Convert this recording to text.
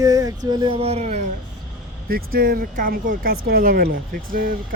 Actually আবার ফিক্সডের কাজ করা যাবে না, ফিক্সডের।